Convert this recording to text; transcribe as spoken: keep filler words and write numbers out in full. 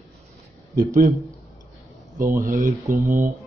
Después vamos a ver cómo.